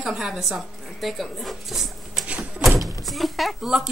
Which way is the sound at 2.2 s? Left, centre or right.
Centre.